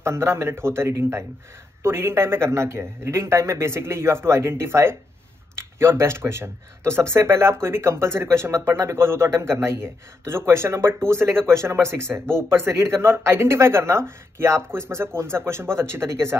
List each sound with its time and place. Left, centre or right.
0.0 s speech: right